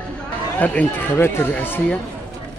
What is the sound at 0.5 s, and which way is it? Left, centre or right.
Speech, left.